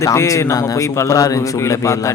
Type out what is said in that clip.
நம்ம போய் பல்லவர் இருந்துச்சு உள்ள போய்.